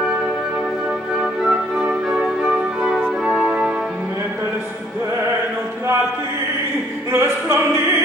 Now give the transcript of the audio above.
Mais quel soudain notre archi, le splendide.